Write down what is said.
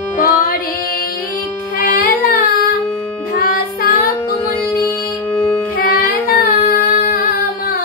পরে খেলা ধাসা কোমলনি খেলা।